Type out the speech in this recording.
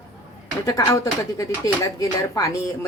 नाही तर काय होतं, कधी कधी तेलात गेल्यावर पाणी.